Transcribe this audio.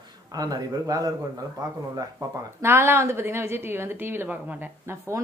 ஆனால் நிறைய பேருக்கு வேலை இருக்கும், இருந்தாலும் பார்க்கணும்ல, பார்ப்பாங்க. நான்லாம் வந்து பார்த்தீங்கன்னா விஜய் டிவி வந்து டிவியில் பார்க்க மாட்டேன், நான் ஃபோன்.